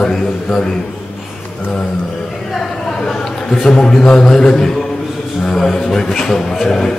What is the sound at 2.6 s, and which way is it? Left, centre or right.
A man's voice, centre.